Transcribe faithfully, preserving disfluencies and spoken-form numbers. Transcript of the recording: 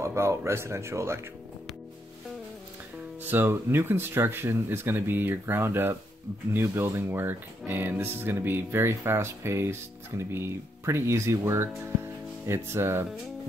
About residential electrical. So new construction is gonna be your ground up new building work, and this is gonna be very fast paced. It's gonna be pretty easy work. It's uh,